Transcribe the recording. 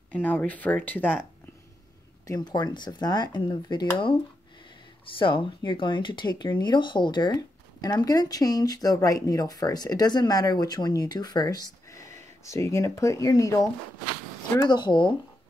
And I'll refer to that, the importance of that in the video. So you're going to take your needle holder, and I'm going to change the right needle first. It doesn't matter which one you do first. So you're going to put your needle through the hole.